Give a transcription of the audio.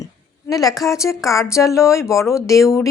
এখানে লেখা আছে কার্যালয় বড় দেউড়ি।